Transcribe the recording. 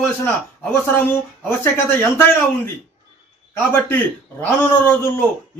అవసరము, ఆవశ్యకత ఎంతైనా ఉంది. కాబట్టి రానున్న రోజుల్లో.